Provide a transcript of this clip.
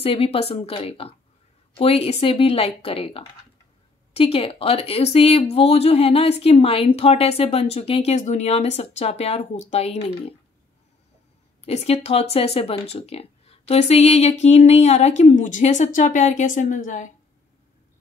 इसे भी पसंद करेगा, कोई इसे भी लाइक करेगा, ठीक है। और इसी वो जो है ना, इसके माइंड थॉट ऐसे बन चुके हैं कि इस दुनिया में सच्चा प्यार होता ही नहीं है। इसके थॉट्स ऐसे बन चुके हैं, तो इसे ये यकीन नहीं आ रहा कि मुझे सच्चा प्यार कैसे मिल जाए।